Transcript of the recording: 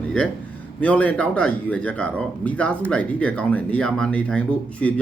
နေတယ်။မျော်လင့်တောင်းတရည်ရွယ်ချက်ကတော့မိသားစုလိုက်ဒီထက်ကောင်းတဲ့နေရာမှာနေထိုင်ဖို့ရွှေ့